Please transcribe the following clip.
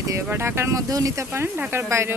দিবে, বা ঢাকার মধ্যেও নিতে পারেন, ঢাকার বাইরেও।